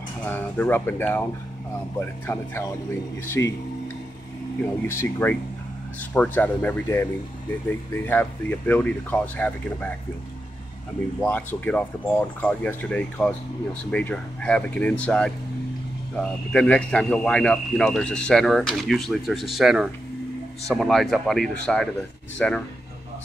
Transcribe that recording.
They're up and down, but a ton of talent. I mean, you see great spurts out of them every day. I mean, they have the ability to cause havoc in the backfield. I mean, Watts will get off the ball and yesterday caused some major havoc in inside. But then the next time he'll line up, there's a center, and usually if there's a center, someone lines up on either side of the center.